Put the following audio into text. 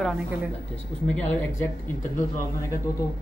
कराने के लिए। ब्लड टेस्ट उसमें क्या अगर exact internal problem आएगा तो।